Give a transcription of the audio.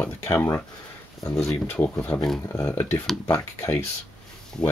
The camera, and there's even talk of having a different back case.